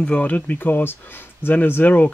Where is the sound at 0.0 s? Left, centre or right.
Left.